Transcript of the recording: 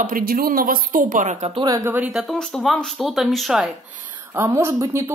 Определенного стопора, которая говорит о том, что вам что-то мешает. Может быть, не